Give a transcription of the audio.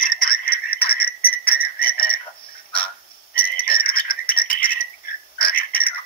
C'est préfet Éternel. Hein. Et Enel, vous savez bien qui c'est. Hein, c'était le